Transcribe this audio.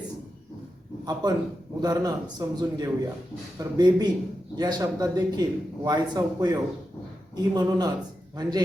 आपण उदाहरणं समजून घेऊया. तर बेबी या शब्दात देखील वायचा उपयोग ई म्हणूनच म्हणजे.